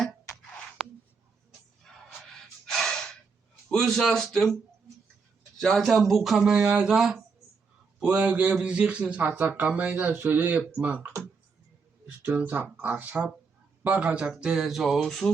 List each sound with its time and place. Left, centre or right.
2.6 s gasp: centre
3.7 s speech: centre
5.5 s speech: centre
6.4 s speech: centre
12.4 s speech: right; by 15.3 s centre